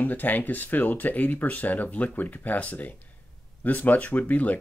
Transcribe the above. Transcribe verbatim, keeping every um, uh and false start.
The tank is filled to eighty percent of liquid capacity. This much would be liquid.